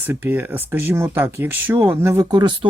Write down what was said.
Скажімо так, якщо не використовувати